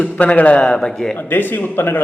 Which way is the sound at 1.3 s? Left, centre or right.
Left.